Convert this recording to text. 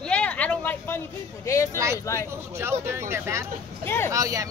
Yeah, I don't like funny people. Dead serious. Like people who joke during their battle? Yeah. Oh, yeah.